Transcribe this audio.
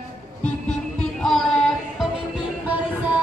Dipimpin oleh pemimpin barisan.